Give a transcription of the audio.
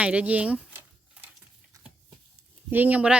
เด้อหญิง หญิงยังบ่ได้